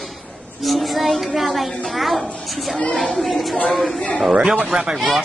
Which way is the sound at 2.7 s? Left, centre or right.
Left.